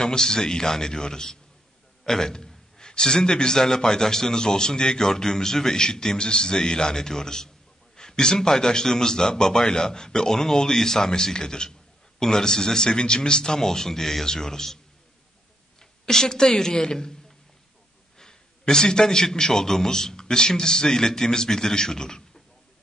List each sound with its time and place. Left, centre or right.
0.0 s a man's voice: centre
15.8 s a woman's voice: centre
18.1 s a man's voice: centre